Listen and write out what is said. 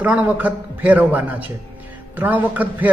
3 વખત ફેરવવાના છે. 3 વખત.